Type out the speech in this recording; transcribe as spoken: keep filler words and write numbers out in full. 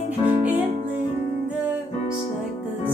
It lingers like the